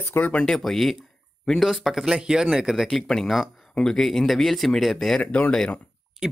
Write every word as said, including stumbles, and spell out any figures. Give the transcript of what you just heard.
Scroll பண்ணிட்டே போய் Windows பக்கத்தில் ஹியர்னு இருக்கிறத கிளிக் பண்ணிங்கன்னா உங்களுக்கு இந்த VLC media player download ஆயிரும்.